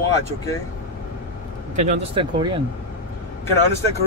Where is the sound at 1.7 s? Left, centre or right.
Centre.